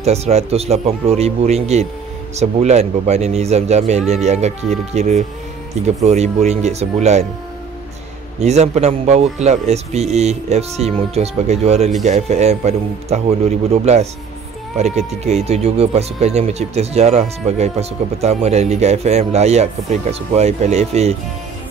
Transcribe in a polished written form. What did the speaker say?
RM180,000 sebulan berbanding Nidzam Jamil yang dianggar kira-kira RM30,000 sebulan. Nizam pernah membawa kelab SPA FC muncul sebagai juara Liga FAM pada tahun 2012. Pada ketika itu juga pasukannya mencipta sejarah sebagai pasukan pertama dari Liga FAM layak ke peringkat suku akhir Piala FA.